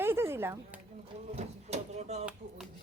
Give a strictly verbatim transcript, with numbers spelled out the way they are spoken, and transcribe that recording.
এই তো দিলাম।